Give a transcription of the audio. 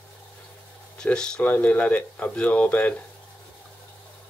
Just slowly let it absorb in.